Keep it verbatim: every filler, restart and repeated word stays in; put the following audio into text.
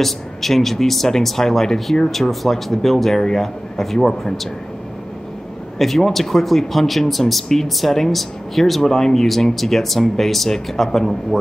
Just change these settings highlighted here to reflect the build area of your printer. If you want to quickly punch in some speed settings, here's what I'm using to get some basic up and working.